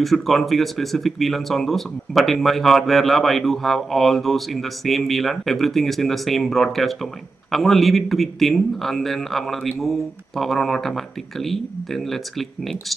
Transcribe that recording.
You should configure specific VLANs on those, but in my hardware lab, I do have all those in the same VLAN. Everything is in the same broadcast domain. I'm going to leave it to be thin, and then I'm going to remove power on automatically. Then let's click next.